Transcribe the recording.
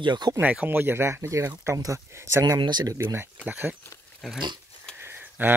Giờ khúc này không bao giờ ra, nó chỉ ra khúc trong thôi. Sang năm nó sẽ được điều này, lạc hết, lạc hết.